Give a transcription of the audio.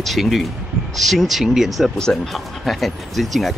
情侣心情脸色不是很好，直接进来。